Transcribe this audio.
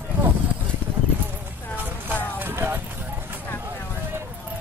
About half an hour.